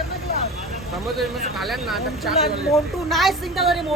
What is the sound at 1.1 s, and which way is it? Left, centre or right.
Speech, centre.